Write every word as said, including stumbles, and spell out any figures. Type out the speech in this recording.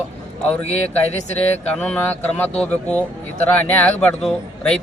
ಅವ್ರಿಗೆ ಕಾಯ್ದೆ ಸರಿ ಕಾನೂನು ಕ್ರಮ ತಗೋಬೇಕು. ಈ ಥರ ಅನ್ಯಾಯ ಆಗಬಾರ್ದು ರೈತ.